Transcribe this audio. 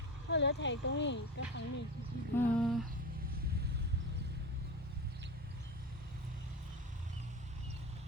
ก็เหลือแถกตรงนี้กับฝั่งนี้ อืม